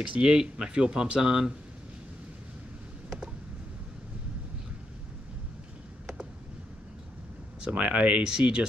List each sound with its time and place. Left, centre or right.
0.0 s speech: centre
7.7 s speech: right